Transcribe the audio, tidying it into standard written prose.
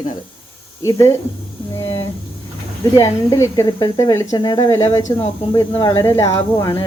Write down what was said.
ഇത് 2 ലിറ്റർ ഇപ്പോഴത്തെ വെളിച്ചെണ്ണയുടെ വില വെച്ച് നോക്കുമ്പോൾ ഇന്ന് വളരെ ലാഭമാണ്.